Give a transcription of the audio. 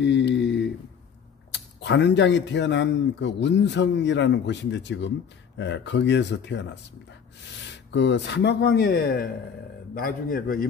이 관운장이 태어난 그 운성이라는 곳인데 지금 거기에서 태어났습니다. 그 사마광의 나중에 그